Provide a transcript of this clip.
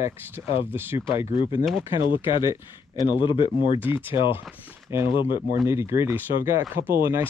Of the Supai group, and then we'll kind of look at it in a little bit more detail and a little bit more nitty gritty. So I've got a couple of nice